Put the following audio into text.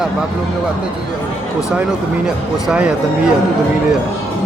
ဘာဖလိုမျိုးကတက်ကြည့်ရကိုဆိုင်တို့သမီးနဲ့ကိုဆိုင်ရဲ့သမီးရဲ့သူ့သမီးလေးရဲ့။